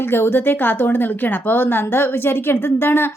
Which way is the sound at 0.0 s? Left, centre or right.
Left.